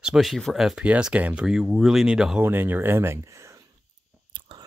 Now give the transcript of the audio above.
especially for FPS games where you really need to hone in your aiming.